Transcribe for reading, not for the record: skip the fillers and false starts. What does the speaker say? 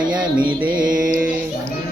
సమయమిదే.